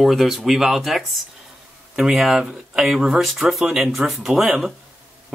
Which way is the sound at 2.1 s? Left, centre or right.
Centre.